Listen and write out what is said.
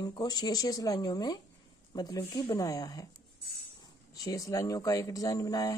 इनको 6-6 सिलाइयों में मतलब कि बनाया है। 6 सिलाइयों का एक डिजाइन बनाया।